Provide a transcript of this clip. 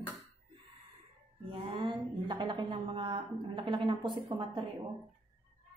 Yan. Ang laki-laki ng pusit ko, matre, oh.